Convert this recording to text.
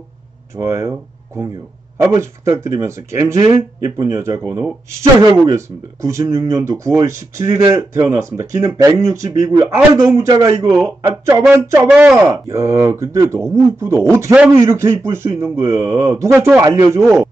좋아요, 공유 한 번씩 부탁드리면서 김진 예쁜 여자 번호 시작해보겠습니다. 96년도 9월 17일에 태어났습니다. 키는 162고요. 아, 너무 작아 이거. 아, 쪼만 쪼만. 야, 근데 너무 이쁘다. 어떻게 하면 이렇게 이쁠 수 있는 거야? 누가 좀 알려줘.